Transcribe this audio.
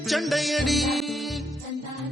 சண்டையடி.